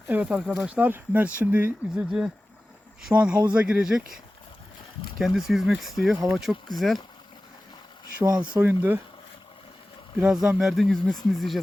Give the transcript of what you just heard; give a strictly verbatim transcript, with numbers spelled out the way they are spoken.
Evet arkadaşlar, Mert şimdi yüzece şu an havuza girecek. Kendisi yüzmek istiyor. Hava çok güzel. Şu an soyundu. Birazdan Mert'in yüzmesini izleyeceğiz.